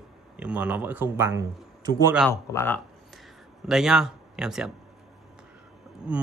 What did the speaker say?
Nhưng mà nó vẫn không bằng Trung Quốc đâu các bác ạ. Đây nhá, em sẽ.